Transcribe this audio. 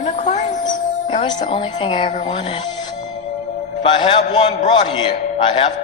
Unicorns? It was the only thing I ever wanted. If I have one brought here, I have.